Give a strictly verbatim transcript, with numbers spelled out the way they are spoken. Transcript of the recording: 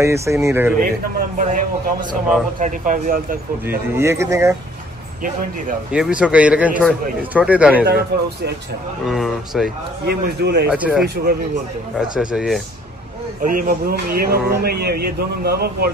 ये सही नहीं लग रहा। एक नंबर नंबर है वो कम से कम आपको थर्टी फाइव रियाल तक। जी जी। ये कितने का है? ये ट्वेंटी रियाल। ये भी सौ का ही, लेकिन छोटे छोटे दाने इसके। थोड़ा उससे अच्छा है। हम्म, सही। ये मजदूर है, इसको अच्छा। शुगर भी बोलते हैं। अच्छा अच्छा। ये और ये मबरूम, ये मबरूम है, ये ये दोनों नॉर्मल।